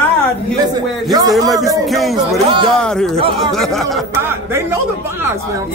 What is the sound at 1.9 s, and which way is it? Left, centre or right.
Speech, centre.